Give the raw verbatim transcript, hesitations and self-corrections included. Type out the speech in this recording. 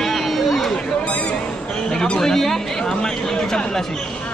Lagi dua nanti Ahmad nanti cabut last ni.